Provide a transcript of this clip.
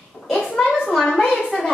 X minus 1 by x এর।